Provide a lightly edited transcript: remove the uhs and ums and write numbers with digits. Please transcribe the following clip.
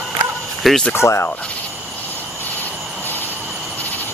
Here's the cloud.